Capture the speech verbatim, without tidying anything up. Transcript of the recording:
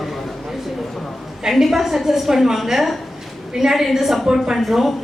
கண்டிப்பாக சக்ஸஸ் பண்ணுவாங்க. பின்னாடி இருந்து சப்போர்ட் பண்ணுறோம்.